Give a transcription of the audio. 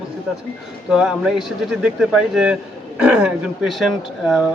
উপস্থিত আছেন। তো আমরা এসে যেটি দেখতে পাই যে একজন পেশেন্ট।